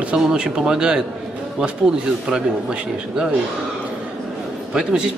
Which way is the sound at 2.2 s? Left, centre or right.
Centre.